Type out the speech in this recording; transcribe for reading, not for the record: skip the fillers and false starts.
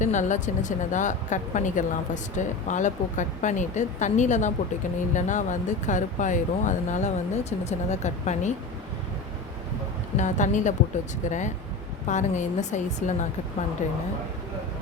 நல்லா சின்ன சின்னதாக கட் பண்ணிக்கலாம். ஃபஸ்ட்டு வாழைப்பூ கட் பண்ணிவிட்டு தண்ணியில் தான் போட்டு வைக்கணும், இல்லைன்னா வந்து கருப்பாயிரும். அதனால் வந்து சின்ன சின்னதாக கட் பண்ணி நான் தண்ணியில் போட்டு வச்சுக்கிறேன். பாருங்கள் எந்த சைஸில் நான் கட் பண்ணுறேன்னு.